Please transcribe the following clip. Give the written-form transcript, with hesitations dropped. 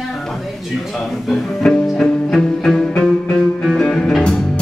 Tea time in bed.